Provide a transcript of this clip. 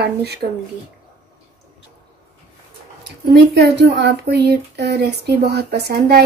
Garnish करूँगी। उम्मीद करती हूँ आपको ये रेसिपी बहुत पसंद आई।